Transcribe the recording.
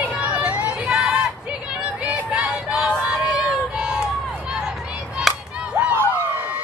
She got a beat better know how to use it. She got a beat better know.